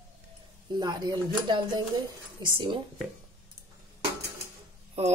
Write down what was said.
नारियल भी डाल देंगे इसी में।